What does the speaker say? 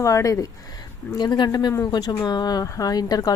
వాడేది. ఎందుకంటే మేము కొంచెం ఇంటర్.